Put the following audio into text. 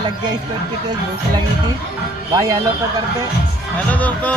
लग गया इसको, इतनी तेज भूख लगी थी। भाई हेलो तो करते। हेलो दोस्तों।